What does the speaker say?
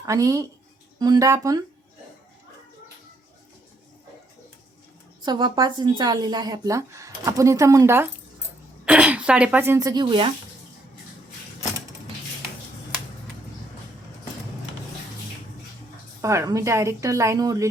आणि मुंडा आपण 5.25 इंच आलेला आहे आपला. आपण इथं मुंडा 5.5 इंच घेऊया. मी डायरेक्ट लाईन ओढलेली.